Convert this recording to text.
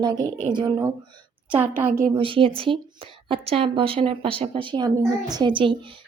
লাগে, এজন্য চাটা আগে বসিয়েছি। আর চা বসানোর পাশাপাশি আমি হচ্ছে যেই